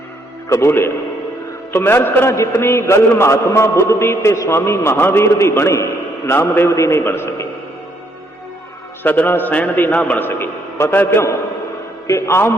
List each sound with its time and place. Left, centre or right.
0.4 s a man's voice: left
9.0 s a man's voice: left